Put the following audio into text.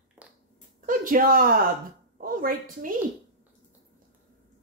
Good job. All right to me.